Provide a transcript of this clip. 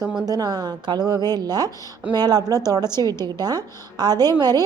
வந்து நான் கழுவவே இல்லை, மேலாப்பில் தொடச்சி விட்டுக்கிட்டேன். அதே மாதிரி.